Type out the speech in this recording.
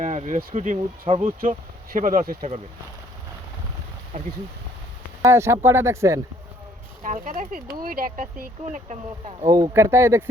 Rescue team সর্বোচ্চ সেবা দেওয়ার চেষ্টা করবে। আর কিছু? সাপ কটা দেখছেন? কালকে দেখছি দুইটা, একটা চিকুন একটা মোটা। ও করতায় দেখছি।